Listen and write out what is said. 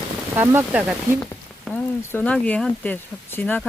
밥 먹다가 비, 소나기 한때 지나가.